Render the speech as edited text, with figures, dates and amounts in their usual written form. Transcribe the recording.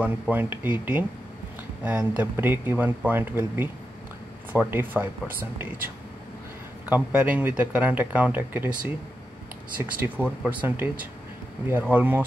1.18 and the break even point will be 45%. Comparing with the current account accuracy 64%, we are almost.